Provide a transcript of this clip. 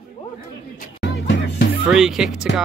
Free kick to